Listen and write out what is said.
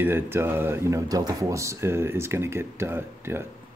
That Delta Force is going to get.